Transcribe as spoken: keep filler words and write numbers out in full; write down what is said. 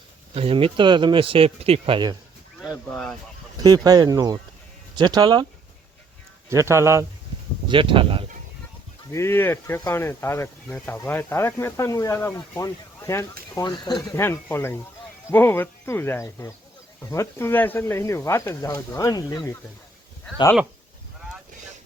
અહીંયા મિત્ર રમે છે free fire. Free fire not Jethalal, Jethalal, Jethalal. બે ઠેકાણે તારક મહેતા. ભાઈ, તારક મહેતાનું યાર આમ phone fan phone fan following બહુ વધતું જાય છે, વધતું જાય છે, એટલે એની વાત જ જાવ છો, અનલિમિટેડ. હાલો.